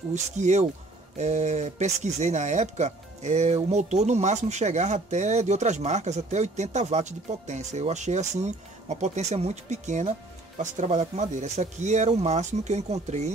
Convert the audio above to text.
Os que eu pesquisei na época, o motor no máximo chegava até, de outras marcas, até 80 watts de potência. Eu achei assim uma potência muito pequena para se trabalhar com madeira. Essa aqui era o máximo que eu encontrei.